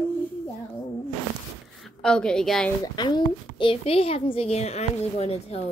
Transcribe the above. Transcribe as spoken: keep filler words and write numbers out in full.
Okay, guys, I'm if it happens again, I'm just going to tell.